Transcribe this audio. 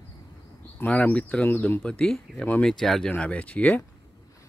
મારા મિત્રનું દંપતી, એમાં અમે ચાર જણ આવ્યા છીએ.